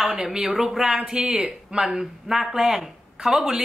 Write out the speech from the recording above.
เราเนี่ยมีรูปร่างที่มันน่าแกล้งคำว่าบูล